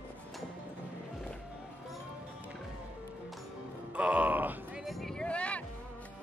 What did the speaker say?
Hey, did you hear that?